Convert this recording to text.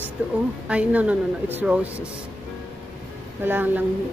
To, oh. Ay, no. It's roses. Wala lang.